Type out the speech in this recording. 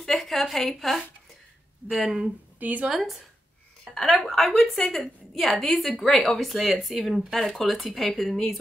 Thicker paper than these ones. And I would say that, yeah, these are great. Obviously, it's even better quality paper than these